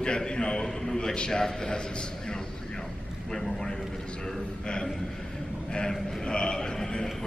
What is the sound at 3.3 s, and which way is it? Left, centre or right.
A man's voice, centre.